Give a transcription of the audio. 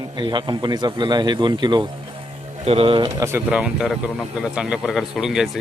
ह्या कंपनीचं आपल्याला हे 2 किलो तर असं द्रावण तयार करून आपल्याला चांगल्या प्रकारे सोडून घ्यायचं.